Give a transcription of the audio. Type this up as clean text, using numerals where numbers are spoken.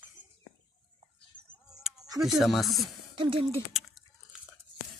ইসা মাছ।